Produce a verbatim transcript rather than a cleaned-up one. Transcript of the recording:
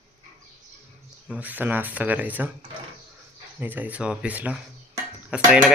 मस्त नाश्ता करायचा आणि जायचं ऑफिसला. आज ताईनं.